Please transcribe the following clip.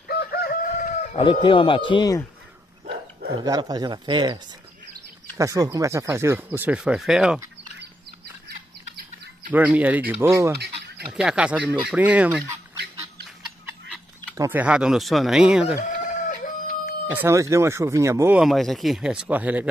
Ali tem uma matinha. Os caras fazendo a festa. Os cachorros começam a fazer o seu forfel. Dormir ali de boa. Aqui é a casa do meu primo. Estão ferrados no sono ainda. Essa noite deu uma chuvinha boa, mas aqui escorre legal.